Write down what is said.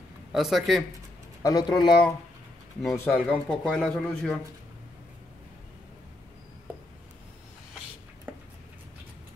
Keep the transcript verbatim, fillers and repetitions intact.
Hasta que al otro lado nos salga un poco de la solución.